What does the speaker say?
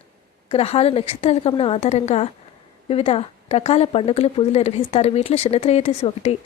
గ్రహాలు నక్షత్రాల గమనం ఆధారంగా వివిధ రకాల పండుగలు, పూజలు నిర్వహిస్తారు. వీటిలో శనిత్రయోదశి ఒకటి.